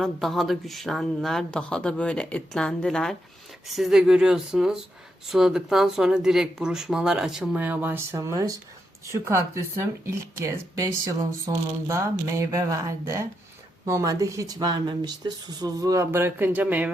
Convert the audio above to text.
Daha da güçlendiler. Daha da böyle etlendiler. Siz de görüyorsunuz. Suladıktan sonra direkt buruşmalar açılmaya başlamış. Şu kaktüsüm ilk kez 5 yılın sonunda meyve verdi. Normalde hiç vermemişti. Susuzluğa bırakınca meyve